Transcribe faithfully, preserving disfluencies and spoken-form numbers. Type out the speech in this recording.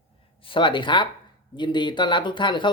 สวัสดีครับ ยินดีต้อนรับทุกท่านเข้า